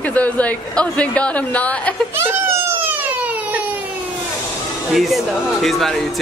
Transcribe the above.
Because I was like, oh, thank God I'm not. He's mad at you too.